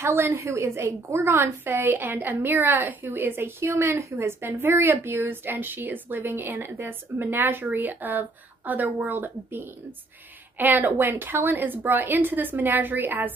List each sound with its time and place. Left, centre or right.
0.0 s a woman's voice: right
10.6 s a woman's voice: right